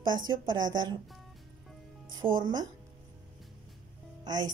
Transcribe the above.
Espacio para dar forma a